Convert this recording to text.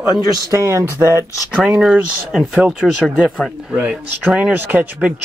Understand that strainers and filters are different. Right. Strainers catch big